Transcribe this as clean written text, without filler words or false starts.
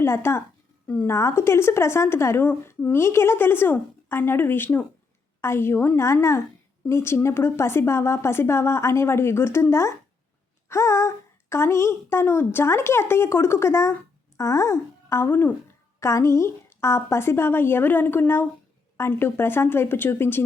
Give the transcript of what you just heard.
లత. నాకు తెలుసు ప్రశాంత్ గారు, నీకెలా తెలుసు అన్నాడు విష్ణు. అయ్యో నాన్న, నీ చిన్నప్పుడు పసిబావ పసిబావ అనేవాడివి గుర్తుందా? హా, కానీ తను జానకి అత్తయ్య కొడుకు కదా. అవును, కానీ ఆ పసిబావ ఎవరు అనుకున్నావు అంటూ ప్రశాంత్ వైపు చూపించింది.